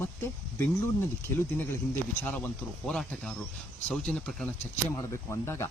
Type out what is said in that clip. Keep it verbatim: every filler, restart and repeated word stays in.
ಮತ್ತೆ ಬೆಂಗಳೂರಿನಲ್ಲಿ ಕೆಲವು ದಿನಗಳ ಹಿಂದೆ ವಿಚಾರವಂತರು, ಹೋರಾಟಗಾರರು ಸೌಜನ್ಯ ಪ್ರಕರಣ ಚರ್ಚೆ ಮಾಡಬೇಕು ಅಂದಾಗ.